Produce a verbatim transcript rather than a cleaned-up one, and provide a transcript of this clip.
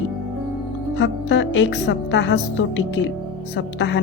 फक्त एक सप्ताहच तो टिकेल. सप्ताहा.